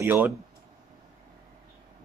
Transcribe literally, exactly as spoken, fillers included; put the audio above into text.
Yun.